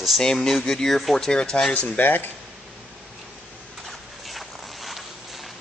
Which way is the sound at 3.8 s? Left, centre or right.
Centre.